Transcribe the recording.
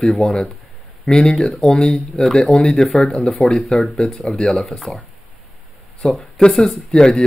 We wanted, meaning they only differed on the 43rd bit of the LFSR. So this is the idea.